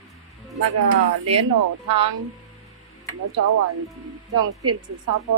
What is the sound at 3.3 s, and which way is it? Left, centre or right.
Speech, right.